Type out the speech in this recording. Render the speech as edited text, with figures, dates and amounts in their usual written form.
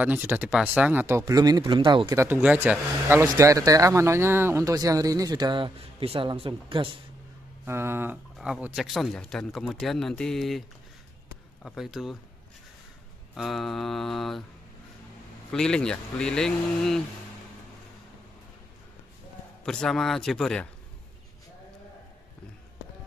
Alatnya sudah dipasang atau belum ini belum tahu, kita tunggu aja. Kalau sudah RTA manoknya untuk siang hari ini sudah bisa langsung gas cek sound ya, dan kemudian nanti apa itu keliling ya, keliling bersama Jebor ya.